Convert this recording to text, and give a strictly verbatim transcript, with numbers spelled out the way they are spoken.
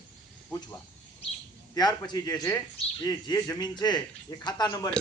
પૂછવા. ત્યાર પછી જે છે એ જે જમીન છે એ ખાતા નંબર.